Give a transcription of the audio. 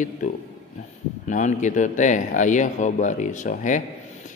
Itu naon kitu teh aya khabari sahih.